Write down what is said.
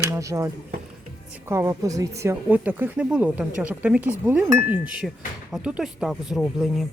На жаль. Цікава позиція. От таких не було там чашок. Там якісь були, ну інші. А тут ось так зроблені.